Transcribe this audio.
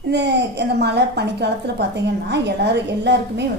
இந்த மழை பனிக்காலத்தில் பார்த்திங்கன்னா எல்லாருக்குமே.